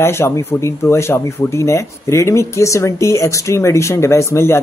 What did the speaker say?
है, Xiaomi 14 Pro है, Xiaomi 14 है, Redmi K70 Extreme Edition device मिल जाता।